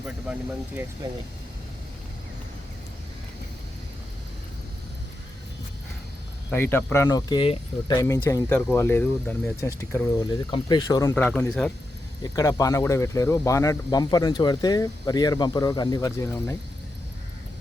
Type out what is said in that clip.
పెట్టు బండి మంచిగా ఎక్స్ప్లెయిన్ చేయి. Right apron okay. Timing chain ఇంతవరకు పోలేదు, దాని మీద వచ్చిన స్టిక్కర్ కూడా పోలేదు. Complete showroom track ఉంది సార్. ఎక్కడ పాన కూడా పెట్టలేరు. బానట్ బంపర్ నుంచి పడితే రియర్ బంపర్ వరకు అన్ని ఒరిజినల్ ఉన్నాయి.